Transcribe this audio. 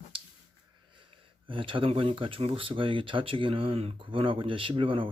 자동 보니까 중복수가 여기 좌측에는 9번하고 이제 11번하고.